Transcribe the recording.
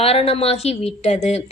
காரணமாகிவிட்டது.